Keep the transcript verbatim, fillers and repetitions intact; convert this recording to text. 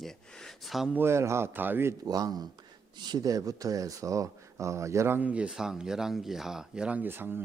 예. 사무엘하 다윗 왕 시대부터 해서 어, 열왕기상, 열왕기하, 열왕기상.